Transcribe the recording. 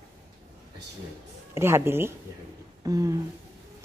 リハビリ。リハビリ。うん。